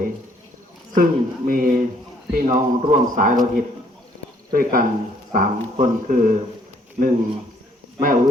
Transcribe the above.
ซึ่งมีพี่น้องร่วมสายโลหิต ด้วยกัน3คนคือ 1แม่อุ้